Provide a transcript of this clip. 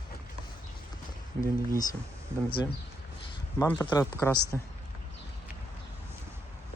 1,8 бензин. Бампер треба покрасити.